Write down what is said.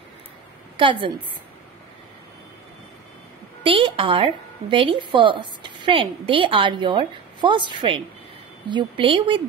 Cousins. They are very first friend. They are your first friend. You play with